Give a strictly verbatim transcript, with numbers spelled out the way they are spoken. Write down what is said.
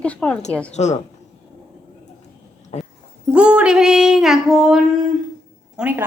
জিজ্ঞেস করার কি আছে? শোনো। গুড ইভিনিং, এখন অনেক।